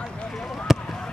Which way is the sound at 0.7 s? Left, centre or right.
Centre.